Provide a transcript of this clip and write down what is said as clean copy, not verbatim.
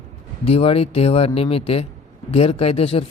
દિવાળી તહેવાર નિમિત્તે ગેરકાયદેસર.